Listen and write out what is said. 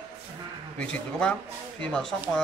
Tùy chỉnh cho các bác. Khi mà sóc.